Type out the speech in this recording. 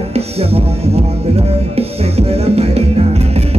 อย่ามองหอนไปเลยไม่เคยรักใครนะ